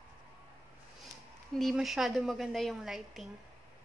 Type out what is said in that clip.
Hindi masyado maganda yung lighting.